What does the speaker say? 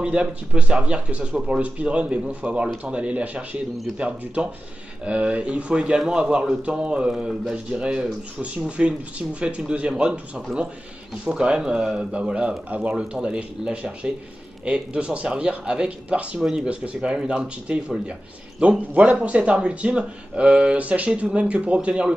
Formidable qui peut servir, que ce soit pour le speedrun, mais bon, faut avoir le temps d'aller la chercher, donc de perdre du temps. Et il faut également avoir le temps, bah, je dirais, si vous faites une deuxième run, tout simplement, il faut quand même bah, voilà, avoir le temps d'aller la chercher et de s'en servir avec parcimonie, parce que c'est quand même une arme cheatée, il faut le dire. Donc voilà pour cette arme ultime. Sachez tout de même que pour obtenir le